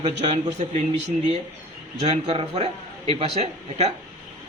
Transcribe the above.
Join করছে plain machine দিয়ে। Join করার পরে এই পাশে একটা।